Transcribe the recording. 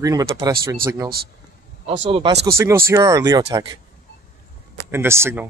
Green with the pedestrian signals. Also, the bicycle signals here are Leotek in this signal.